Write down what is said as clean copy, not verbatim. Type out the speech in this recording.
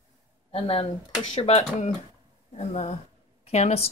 And then push your button and the canister.